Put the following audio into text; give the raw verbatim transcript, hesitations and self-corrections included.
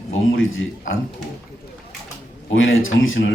머무르지 않고 고인의 정신을.